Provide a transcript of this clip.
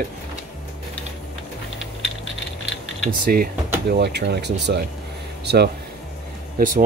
You can see the electronics inside. So this